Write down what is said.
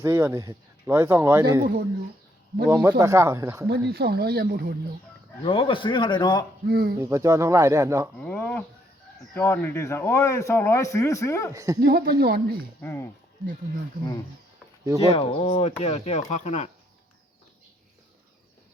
ซื้ออยู่นี่ 100 200 นี่ ยังบ่ทนอยู่ รวมหมดตะข้าวนี่เนาะ หมดนี่ 200 ยังบ่ทนอยู่ โย ก็ซื้อหั่นแหละเนาะ มีปลาจอนท้องหลายเด้อเนาะ โอ้ จอนนี่ดิซะ โอ้ย 200 ซื้อ ซื้อ นี่ฮอดปลาหยอนนี่ นี่ปลาหยอนก็มี ซื้อ แจ่ว โอ้ แจ่ว แจ่วคักขนาด